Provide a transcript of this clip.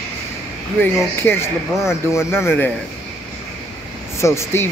You ain't gonna catch LeBron doing none of that. So Steve.